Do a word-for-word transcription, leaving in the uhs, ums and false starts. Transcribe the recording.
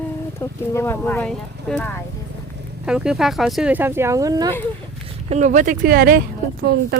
ถูกกินบ่หวัดบ่ไหว มันหลาย ทำคือพาเขาซื้อทำสิเอาเงินเนาะ มันบ่เบิดจักเทื่อเด้มันปรุงต